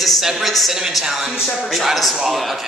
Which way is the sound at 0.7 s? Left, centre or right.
Centre.